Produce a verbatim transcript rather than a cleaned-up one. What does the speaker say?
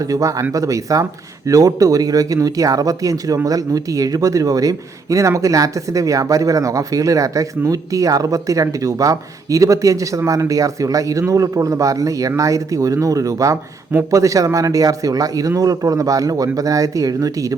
രൂപ അൻപത് പൈസ. ലോട്ട് ഒരു കിലോയ്ക്ക് നൂറ്റി അറുപത്തിയഞ്ച് രൂപ മുതൽ നൂറ്റി എഴുപത് രൂപ വരെയും. ഇനി നമുക്ക് ലാറ്റക്സിന്റെ വ്യാപാരി വില നോക്കാം. ഫീൽഡ് ലാറ്റക്സ് നൂറ്റി അറുപത്തി രണ്ട് രൂപ. ഇരുപത്തിയഞ്ച് ശതമാനം D R C ഉള്ള ഇരുന്നൂറ് ലിറ്റർ കൊള്ളുന്ന ബാരലിന് എണ്ണായിരത്തി ഒരുന്നൂറ് രൂപ. മുപ്പത് ശതമാനം D R C ഉള്ള ഇരുന്നൂറ് ലിറ്റർ കൊള്ളുന്ന ബാരലിന് ഒൻപതിനായിരത്തി എഴുന്നൂറ്റി.